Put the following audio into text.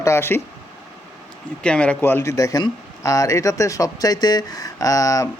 আসি, camera quality দেখেন। আর এটাতে সবচাইতে